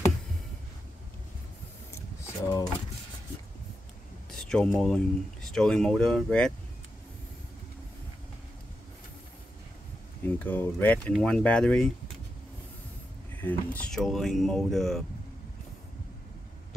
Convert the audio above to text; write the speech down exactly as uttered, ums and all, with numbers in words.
So strolling, strolling motor red, and go red in one battery, and strolling motor.